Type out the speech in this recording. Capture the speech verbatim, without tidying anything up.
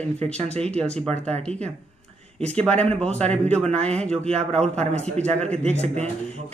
Infection से ही T L C बढ़ता है, ठीक है। इसके बारे में हमने बहुत सारे वीडियो बनाए हैं जो कि आप राहुल फार्मेसी पे जाकर के देख सकते हैं।